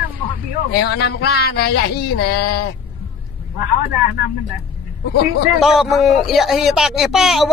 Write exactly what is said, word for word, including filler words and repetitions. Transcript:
Ê năm kla này ya hi nè. To mừng ya hi tak e pa.